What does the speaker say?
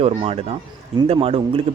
ஒரு மாடு தான். இந்த மாடு உங்களுக்கு.